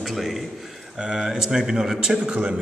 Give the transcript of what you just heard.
It's maybe not a typical image.